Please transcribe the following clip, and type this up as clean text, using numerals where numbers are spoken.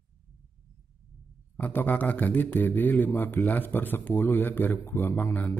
Atau kakak ganti jadi 15/10 ya, biar gampang nanti.